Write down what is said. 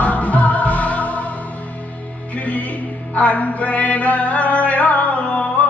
그리 안 되나요?